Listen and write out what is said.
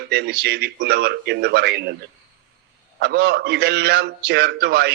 നിഷേധിക്കുന്നവർ എന്ന് പറയുന്നുണ്ട്. അപ്പോ ഇതെല്ലാം ചേർത്ത്.